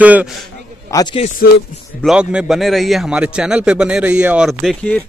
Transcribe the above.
आज के इस ब्लॉग में बने रहिए, हमारे चैनल पे बने रहिए और देखिए।